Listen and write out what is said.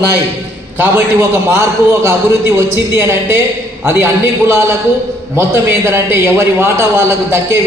ఉన్నాయి. కాబట్టి ఒక మార్పు, ఒక అభివృద్ధి వచ్చింది అని అంటే అది అన్ని కులాలకు మొత్తం ఏంటంటే ఎవరి వాటా వాళ్ళకు దక్కే.